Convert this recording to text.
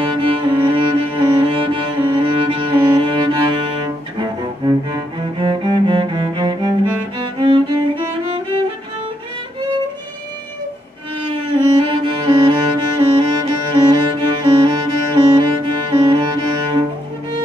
(no speech)